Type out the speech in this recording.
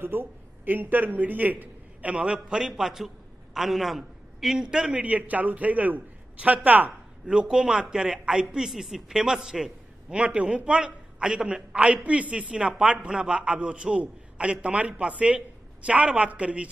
હતું ઇન્ટરમીડિયેટ, એમ હવે ફરી પાછું આનું નામ ઇન્ટરમીડિયેટ ચાલુ થઈ ગયું. છતાં લોકોમાં અત્યારે આઈપીસીસી ફેમસ છે, માટે હું પણ આજે તમને આઈપીસીસીના પાઠ ભણાવવા આવ્યો છું. આજે તમારી પાસે ચાર વાત કરવી.